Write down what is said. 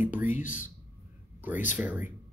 Breeze, Gray's Ferry.